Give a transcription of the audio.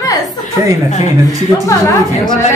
كاينه كاينه داكشي اللي تيجي.